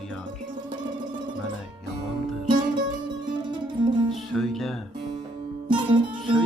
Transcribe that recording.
Yar mənə yamandır. Söylə.